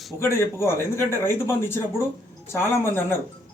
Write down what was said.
ఒకటే చెప్పుకోవాలి, ఎందుకంటే రైతు బంధు ఇచ్చినప్పుడు చాలామంది అన్నారు.